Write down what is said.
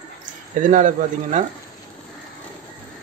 எதனால் பார்த்தீங்கன்னா.